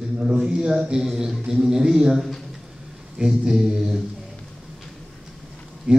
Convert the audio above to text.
Tecnología, de minería, y